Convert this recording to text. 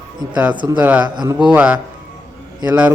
ಇಂಥ ಸುಂದರ ಅನುಭವ ಎಲ್ಲರಿಗೂ.